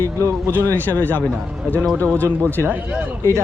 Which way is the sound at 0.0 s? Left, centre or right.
Right.